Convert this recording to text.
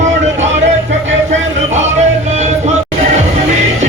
ભારે છકે છેલ ભારે.